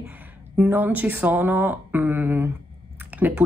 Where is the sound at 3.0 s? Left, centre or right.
Centre.